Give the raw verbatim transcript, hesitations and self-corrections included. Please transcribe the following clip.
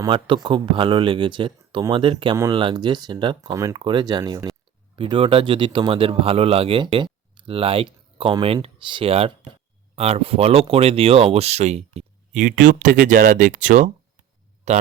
আমার তো খুব ভালো লেগেছে, তোমাদের কেমন লাগছে সেটা কমেন্ট করে জানিও। ভিডিওটা যদি তোমাদের ভালো লাগে like, comment, share আর ফলো করে দিও অবশ্যই। ইউটিউব থেকে যারা দেখছো।